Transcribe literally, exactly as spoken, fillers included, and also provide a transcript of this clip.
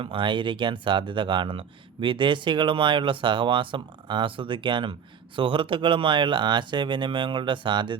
ആയിരിക്കാൻ സാധ്യത കാണുന്നു. വിദേശികളുമായുള്ള സഹവാസം ആസ്വദിക്കാനും സുഹൃത്തുക്കളുമായുള്ള ആശയവിനിമയങ്ങളുടെ സാധ്യത.